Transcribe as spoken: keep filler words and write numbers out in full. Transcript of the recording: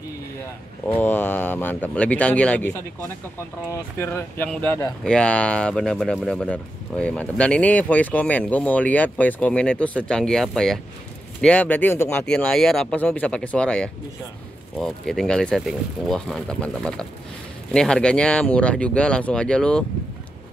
Iya. Wah, mantap. Lebih canggih lagi. Bisa di-connect ke kontrol setir yang udah ada. Ya, benar benar benar benar. Oh iya, mantap. Dan ini voice command. Gue mau lihat voice command itu secanggih apa ya. Dia berarti untuk matiin layar apa semua bisa pakai suara ya? Bisa. Oke, tinggal di setting. Wah, mantap mantap mantap. Ini harganya murah juga, langsung aja lo.